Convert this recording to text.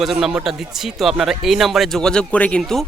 যোগাযোগ নম্বরটা দিচ্ছি, তো আপনারা এই নাম্বারে যোগাযোগ করে কিন্তু।